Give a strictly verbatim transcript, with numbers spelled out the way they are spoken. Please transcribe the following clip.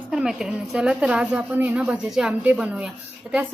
नमस्कार मैत्रिणी, चला तर आज आपण आहे ना भज्याचे आमटे बनवूया. तर त्या.